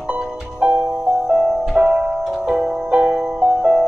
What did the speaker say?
(no speech)